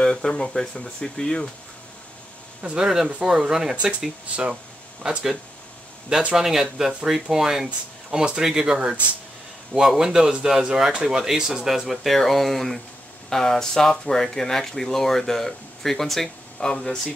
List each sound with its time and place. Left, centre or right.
0.0 s speech: centre
2.8 s speech: centre
5.0 s speech: centre
6.3 s speech: centre
9.8 s speech: centre